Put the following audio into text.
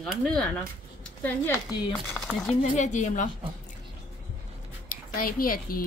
ก็เนื้อเนาะ ใส่เพี้ยจี จะจิ้มใส่เพี้ยจีเหรอ ใส่เพี้ยจี